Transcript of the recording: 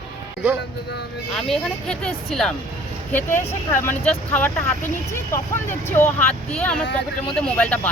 আমি এখানে খেতে এসেছিলাম, খেতে এসে মানে জাস্ট খাবারটা হাতে নিচ্ছি, তখন দেখছি ও হাত দিয়ে আমার পকেটের মধ্যে মোবাইলটা।